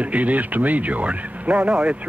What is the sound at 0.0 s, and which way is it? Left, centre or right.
Speech, right.